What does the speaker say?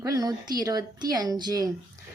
125.